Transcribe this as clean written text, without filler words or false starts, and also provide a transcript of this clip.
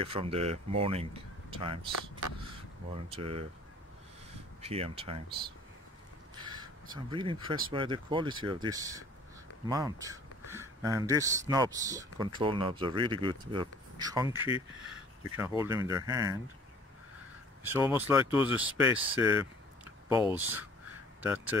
From the morning times, more into PM times. So I'm really impressed by the quality of this mount, and these knobs, control knobs, are really good. They're chunky, you can hold them in your hand. It's almost like those space balls that